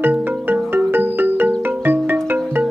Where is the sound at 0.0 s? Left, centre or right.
Right.